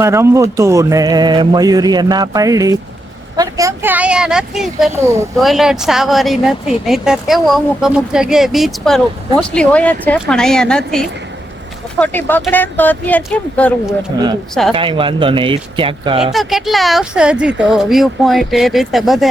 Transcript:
રમવું તું ને મયુરીએ ના પાડી. પણ કેમ કે અહીંયા નથી પેલું ટોયલેટ શાવર નથી, નહીતર કેવું અમુક અમુક જગ્યાએ બીચ પર મોસ્ટલી હોય જ છે, પણ અહીંયા નથી. ખોટી બગડે ને તો અત્યારે કેમ કરવું એનું બધું સાફ? કાંઈ વાંધો નહીં, ઈ ક્યાંક. એ તો કેટલા આવશે હજી તો વ્યૂ પોઈન્ટ એ રીતે બધે.